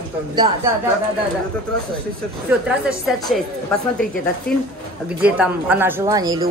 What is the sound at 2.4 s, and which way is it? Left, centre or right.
Speech, centre.